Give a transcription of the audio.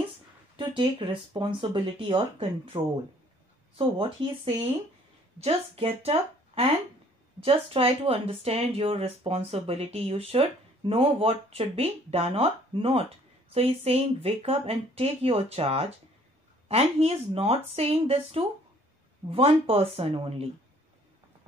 To take responsibility or control. So what he is saying, just get up and just try to understand your responsibility. You should know what should be done or not. So he's saying wake up and take your charge. And he is not saying this to one person only.